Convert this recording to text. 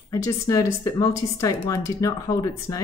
I just noticed that Multistate 1 did not hold its name.